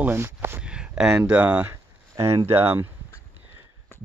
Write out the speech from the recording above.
And.